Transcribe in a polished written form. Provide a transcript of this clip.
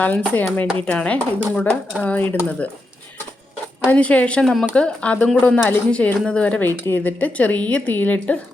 Balance ചെയ്യാൻ വേണ്ടിയിട്ടാണ് ഇതും കൂടെ ഇടുന്നത്. അതിനുശേഷം നമുക്ക് അതും കൂടെ ഒന്ന് അലിഞ്ഞ് ചേരുന്നത് വരെ വെയിറ്റ് ചെയ്തിട്ട് ചെറിയ തീയിലിട്ട്.